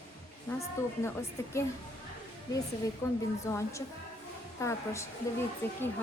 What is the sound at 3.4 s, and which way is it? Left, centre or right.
A woman's voice, centre.